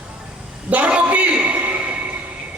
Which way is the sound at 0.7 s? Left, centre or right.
Right.